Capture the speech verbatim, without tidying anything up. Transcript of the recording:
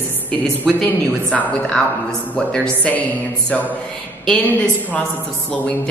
It is within you, it's not without you, is what they're saying. And so in this process of slowing